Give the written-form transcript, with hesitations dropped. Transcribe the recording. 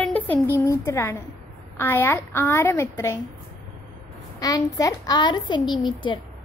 2 centimetre ആണ്. ആയാൽ ആരം എത്ര? Answer 6 centimetre.